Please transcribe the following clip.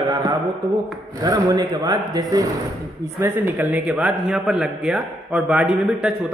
लगा रहा वो, तो वो गर्म होने के बाद जैसे इसमें से निकलने के बाद यहाँ पर लग गया और बॉडी में भी टच होता।